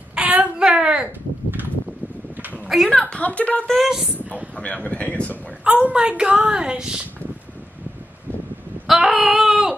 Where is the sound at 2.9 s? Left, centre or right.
Centre.